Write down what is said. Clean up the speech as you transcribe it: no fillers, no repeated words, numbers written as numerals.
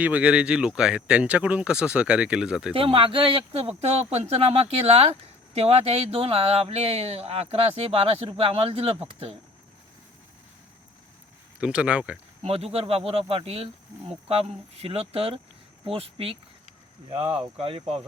वगैरे जी लोक आहेत त्यांच्याकडून कसं सहकार्य केलं जातं? ते मागे एक तर फक्त पंचनामा केला तेव्हा त्याही दोन आपले 1100-1200 रुपये आम्हाला दिलं फक्त. तुमचं नाव काय? मधुकर बाबूराव पाटील, मुक्काम शिलोत्तर, पोस्ट पीक. या अवकाळी पावसा.